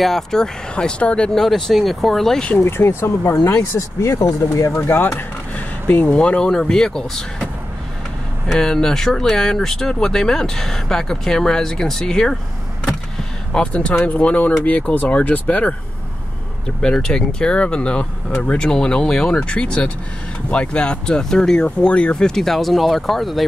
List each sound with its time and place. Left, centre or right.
0.0 s speech: centre
1.4 s speech: centre
2.5 s speech: left
4.8 s speech: left
6.0 s speech: centre
8.5 s speech: centre
13.5 s speech: centre
16.8 s speech: centre